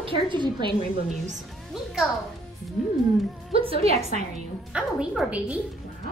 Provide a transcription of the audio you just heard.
What character do you play in Rainbow Muse? Nico. What zodiac sign are you? I'm a Libra, baby.